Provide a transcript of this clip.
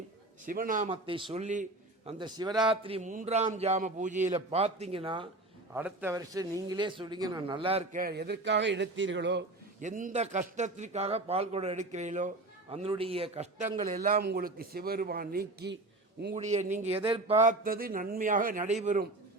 சிவநாமத்தை சொல்லி அந்த சிவராத்திரி மூன்றாம் ஜாம பூஜையில் பார்த்தீங்கன்னா அடுத்த வருஷம் நீங்களே சொல்லுங்க, நான் நல்லா இருக்கேன். எதற்காக எடுத்தீர்களோ, எந்த கஷ்டத்திற்காக பால் குடம் எடுக்கிறீர்களோ அதனுடைய கஷ்டங்கள் எல்லாம் உங்களுக்கு சிவபெருமான் நீக்கி உங்களுடைய நீங்கள் எதிர்பார்த்தது நன்மையாக நடைபெறும்.